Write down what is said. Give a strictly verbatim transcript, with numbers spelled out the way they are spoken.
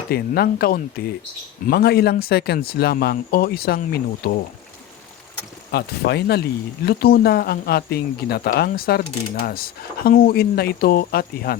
Ng kaunti, mga ilang seconds lamang o isang minuto. At finally, luto na ang ating ginataang sardinas. Hanguin na ito at ihanda.